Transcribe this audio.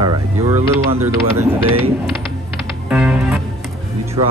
All right, you were a little under the weather today. You tried.